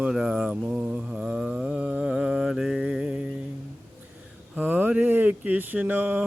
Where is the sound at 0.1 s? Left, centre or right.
Centre.